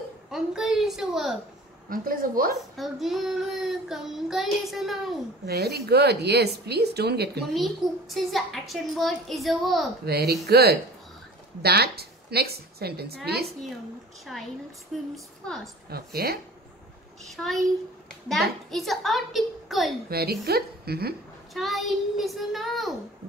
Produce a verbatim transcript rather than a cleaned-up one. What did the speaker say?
Uncle is a verb. Uncle is a verb? Uncle is a noun. Very good. Yes, please don't get confused. Mummy cooks is an action word, is a verb. Very good. That, next sentence, please. That young child swims fast. Okay. Child, that, that is an article. Very good. Mm-hmm. Child is a noun.